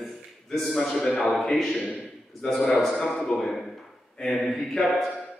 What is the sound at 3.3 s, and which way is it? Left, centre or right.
A man's voice, centre.